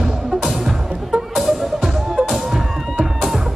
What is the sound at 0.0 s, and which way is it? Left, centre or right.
Music, centre.